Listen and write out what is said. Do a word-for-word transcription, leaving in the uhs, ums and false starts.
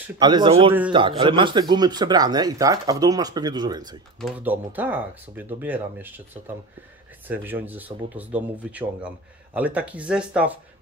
Ale zało- tak, ale żeby, żeby... masz te gumy przebrane i tak, a w domu masz pewnie dużo więcej. No w domu tak, sobie dobieram jeszcze, co tam chcę wziąć ze sobą, to z domu wyciągam. Ale taki zestaw.